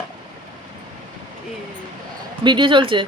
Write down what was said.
Video চলছে।